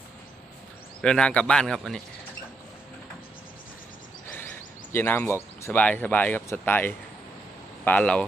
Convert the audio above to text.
เดินทางกลับบ้านครับวันนี้ เจน้ำบอกสบายสบายครับสไตล์ ปลาเหลา